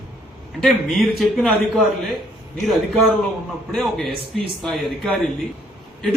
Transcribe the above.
అంటే మీరు చెప్పిన అధికారులే, మీరు అధికారంలో ఉన్నప్పుడే ఒక ఎస్పీ స్థాయి అధికారి వెళ్ళి.